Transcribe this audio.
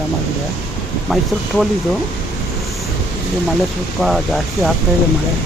ಆಗಿದೆ. ಮೈಸೂರು ಟೋಲ್ ಇದು. ಇಲ್ಲಿ ಮಳೆ ಸ್ವಲ್ಪ ಜಾಸ್ತಿ ಆಗ್ತಾಯಿದೆ ಮಳೆ.